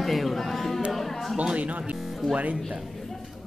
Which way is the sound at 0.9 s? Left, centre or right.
Centre.